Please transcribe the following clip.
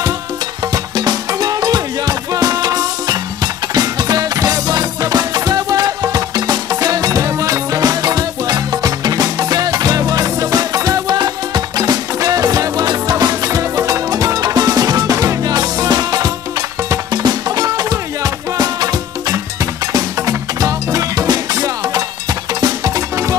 Where you from? I said, say what, say what, say what? I said, say what, say what, say what? I said, say what, say what, say what? I said, say what, say what, say what? Where you from? Where you from? Talk to me, yeah.